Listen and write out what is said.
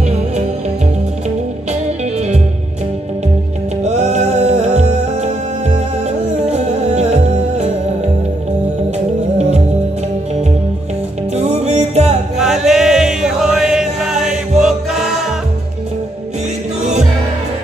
তুমি তাকালেই হয়ে যাই বোকা।